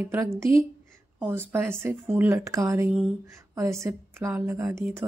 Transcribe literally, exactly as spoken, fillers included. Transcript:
रख दी और उस पर ऐसे फूल लटका रही हूँ और ऐसे फ्लावर लगा दिए। तो।